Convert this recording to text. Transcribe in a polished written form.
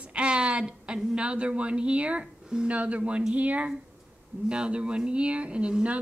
Add another one here, another one here, another one here, and another.